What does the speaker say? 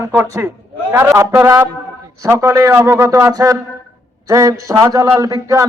করছি। কারণ আপনারা সকলেই অবগত আছেন যে শাহজালাল বিজ্ঞান।